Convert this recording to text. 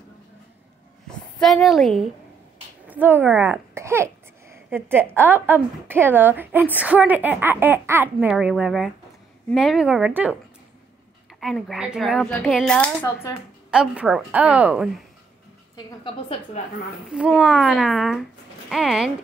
Suddenly, Flora picked up a pillow and squirted it at Merryweather. Merryweather too. And grabbed her a pillow of her own. Take a couple sips of that for Mommy. Flora and